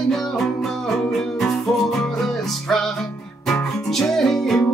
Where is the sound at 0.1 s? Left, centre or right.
Centre.